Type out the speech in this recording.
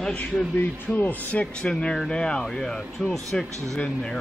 That should be tool 6 in there now. Yeah, tool 6 is in there.